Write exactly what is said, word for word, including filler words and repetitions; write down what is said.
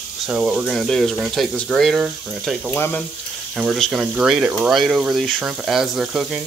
So what we're gonna do is we're gonna take this grater, we're gonna take the lemon, and we're just gonna grate it right over these shrimp as they're cooking.